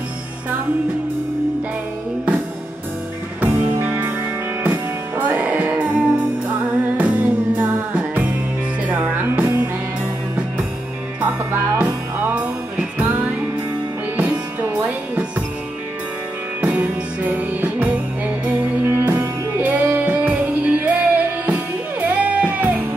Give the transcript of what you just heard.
Someday we're gonna sit around and talk about all the time we used to waste and say, hey, hey, hey, hey.